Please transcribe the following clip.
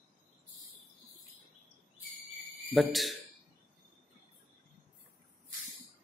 But